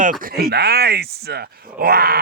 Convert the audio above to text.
나이스. 와.